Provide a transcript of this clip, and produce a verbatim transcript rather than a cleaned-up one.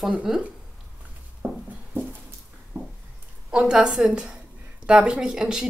Gefunden. Und das sind, da habe ich mich entschieden,